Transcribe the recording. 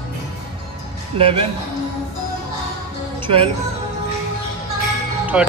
11, 12, 13।